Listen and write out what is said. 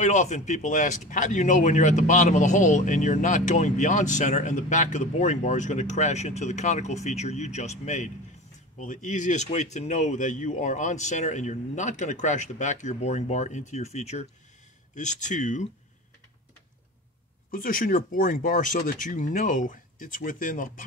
Quite often people ask, how do you know when you're at the bottom of the hole and you're not going beyond center and the back of the boring bar is going to crash into the conical feature you just made? Well, the easiest way to know that you are on center and you're not going to crash the back of your boring bar into your feature is to position your boring bar so that you know it's within the